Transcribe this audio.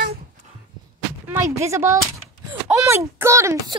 Am I visible? Oh my god, I'm so.